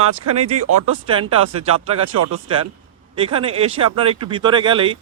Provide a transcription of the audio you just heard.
মাঝখানে যে অটো স্ট্যান্ডটা আছে, যাত্রাগাছি অটো স্ট্যান্ড, এখানে এসে আপনারা একটু ভিতরে গেলেই